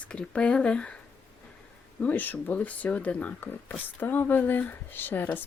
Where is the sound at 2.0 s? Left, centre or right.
Left.